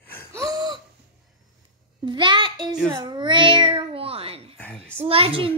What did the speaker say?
That is a rare one. Legendary.